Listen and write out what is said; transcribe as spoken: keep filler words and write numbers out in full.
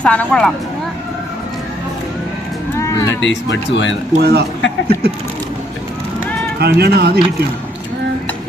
സാധനം കൊള്ളാം. നല്ല ടേസ്റ്റ് ബഡ്സ് പോയത്. പോയതാ. കഴിഞ്ഞാണ് ആദ്യം ഹിറ്റ് ചെയ്യണം.